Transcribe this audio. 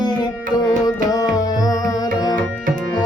নিত্য ধারা।